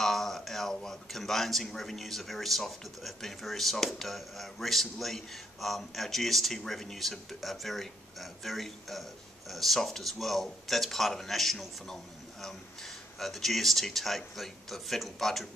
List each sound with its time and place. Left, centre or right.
0.0 s speech: centre